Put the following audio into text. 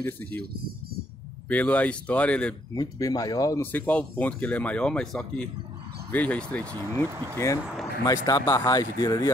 Desse rio. Pela história, ele é muito bem maior. Não sei qual o ponto que ele é maior, mas só que veja estreitinho, muito pequeno. Mas tá a barragem dele ali.